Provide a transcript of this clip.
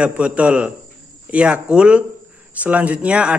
Botol Yakult. Selanjutnya.